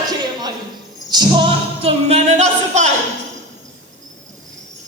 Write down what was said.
Таке я маю. Чортом мене називають.